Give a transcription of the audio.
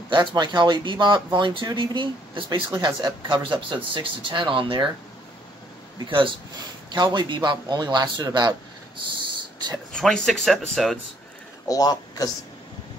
That's my Cowboy Bebop Volume 2 DVD. This basically covers episodes 6 to 10 on there, because Cowboy Bebop only lasted about 26 episodes, along because.